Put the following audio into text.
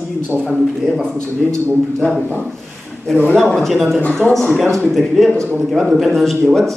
Une centrale nucléaire va fonctionner une seconde plus tard ou pas. Et alors là, en matière d'intermittence, c'est quand même spectaculaire parce qu'on est capable de perdre 1 gigawatt.